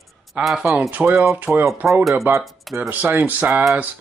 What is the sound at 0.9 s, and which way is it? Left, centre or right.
Speech, right.